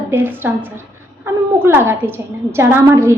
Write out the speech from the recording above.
Best answer. আমি মুখ লাগাতে চাই না। যারা আমার।